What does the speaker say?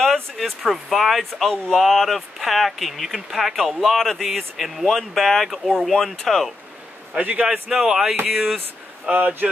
Does is provides a lot of packing. You can pack a lot of these in one bag or one tote. As you guys know, I use just